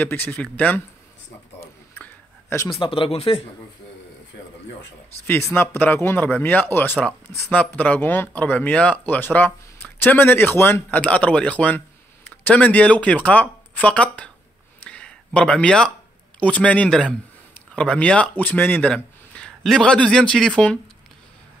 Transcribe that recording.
بيكسل في القدام. Snapdragon. اش من Snapdragon فيه؟ فيه 410. فيه Snapdragon 410، Snapdragon 410. ثمن الاخوان هاد ال A3 الاخوان، الثمن ديالو كيبقى فقط ب 480 درهم، 480 درهم. اللي بغى deuxième téléphone.